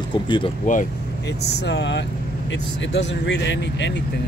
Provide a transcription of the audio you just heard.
Computer, why? It doesn't read anything.